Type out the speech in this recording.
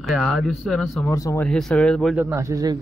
हा दिसतोय ना समोर समोर, हे सगळे बोलतात ना असे जे.